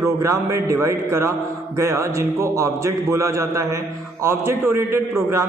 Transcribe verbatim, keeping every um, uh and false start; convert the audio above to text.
Programme में divide करा गया, जिनको ऑब्जेक्ट बोला जाता है। Object oriented programme.